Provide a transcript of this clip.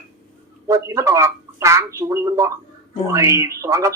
วันที่มันออก30มันบอกไอ้2กับ